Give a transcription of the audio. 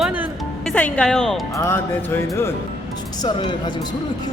하는 회사인가요? 아, 네, 저희는 축사를 가지고 소를 키우는.